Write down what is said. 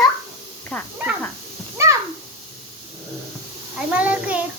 खा, तू खा. आणि मला.